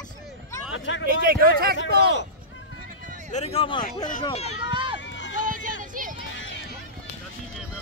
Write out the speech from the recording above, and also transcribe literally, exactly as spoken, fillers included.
A J, go attack the ball. Let it go, Mark. Let it go. Go A J, that's you.